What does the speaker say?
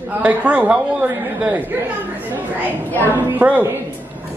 Hey, crew, how old are you today? You're younger than me, right? Yeah. Crew.